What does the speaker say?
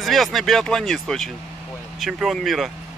Известный биатлонист очень. Понял. Чемпион мира.